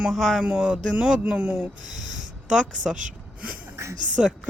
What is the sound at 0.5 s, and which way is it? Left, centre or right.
Speech, centre.